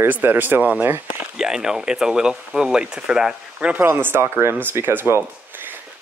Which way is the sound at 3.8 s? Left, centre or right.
Right.